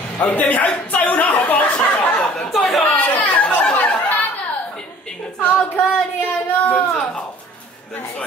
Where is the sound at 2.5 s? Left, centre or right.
Centre.